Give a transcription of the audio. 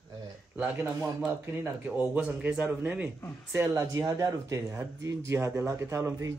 Laakiin ammoo amma akkiniin arke oowwa san keessaa dhufneemi seellaa jihaadaa dhufte hajjiin jihaada laa qitaalon fi.